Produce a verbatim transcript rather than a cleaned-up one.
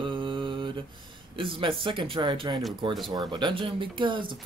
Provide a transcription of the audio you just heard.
This is my second try trying to record this horrible dungeon because the